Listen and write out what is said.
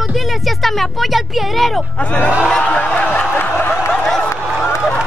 Los dealers y hasta me apoya el piedrero. Hasta le apoya el piedrero.